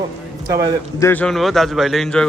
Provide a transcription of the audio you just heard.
तपाईँले देखिसक्नुभयो, दाजुभाइले इन्जोय।